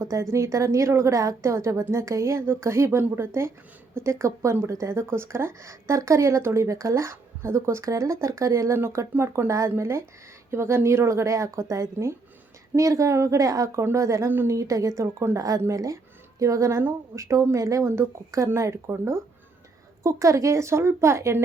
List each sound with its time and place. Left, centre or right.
0.0 s a woman's voice: right
8.7 s a woman's voice: right
13.7 s a woman's voice: right
15.4 s speech: right
16.4 s a woman's voice: right
17.8 s a woman's voice: right
20.0 s a woman's voice: right